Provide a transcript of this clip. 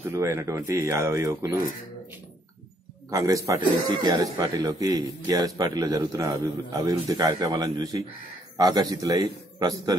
అయినటువంటి యాదవ యువకులు కాంగ్రెస్ పార్టీ నుంచి టీఆర్ఎస్ పార్టీలోకి, టీఆర్ఎస్ పార్టీలో జరుగుతున్న అభివృద్ధి కార్యక్రమాలను చూసి ఆకర్షితులై ప్రస్తుత.